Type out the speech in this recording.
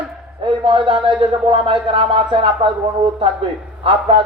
এই ময়দানে যে ওলামায়ে কেরাম আছেন, আপনাদের অনুরোধ থাকবে, আপনারা।